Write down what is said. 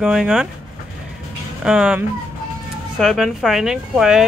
Going on. So I've been fine and quiet.